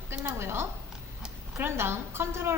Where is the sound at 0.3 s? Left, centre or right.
Right.